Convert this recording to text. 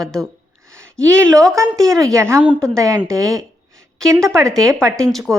వద్దు. ఈ లోకం తీరు ఎలా ఉంటుంది అంటే, కింద పడితే పట్టించుకో.